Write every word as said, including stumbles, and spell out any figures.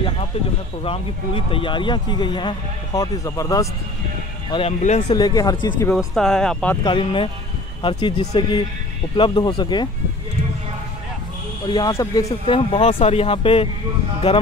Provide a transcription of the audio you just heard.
यहाँ पे जो है प्रोग्राम की पूरी तैयारियाँ की गई हैं, बहुत ही ज़बरदस्त। और एम्बुलेंस से लेके हर चीज़ की व्यवस्था है आपातकालीन में, हर चीज़ जिससे कि उपलब्ध हो सके। और यहाँ से आप देख सकते हैं बहुत सारी यहाँ पे गर्म।